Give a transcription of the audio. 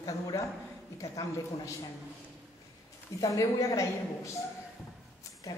Dictadura i que tan bé coneixem. I també vull agrair-vos que